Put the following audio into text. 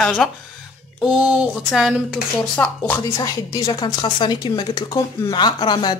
حاجة، واغتنمت الفرصة وخديتها حيت déjà كانت خاصني كما قلت لكم مع رمضان.